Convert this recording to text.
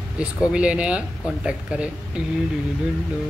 जिसको भी लेने हैं कांटेक्ट करें।